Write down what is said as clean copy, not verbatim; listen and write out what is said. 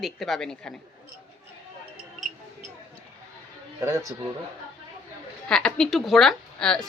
দেখতে পাবেন এখানে। দেখা যাচ্ছে পুরোটা? হ্যাঁ, আপনি একটু ঘোরান।